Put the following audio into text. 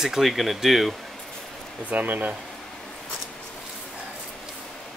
Basically gonna do is I'm gonna